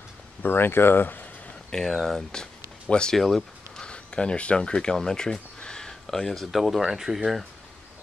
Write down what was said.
Barranca and West Yale Loop, kind of near Stone Creek Elementary. You have a double door entry here.